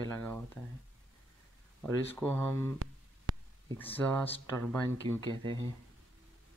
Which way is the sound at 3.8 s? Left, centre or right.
Centre.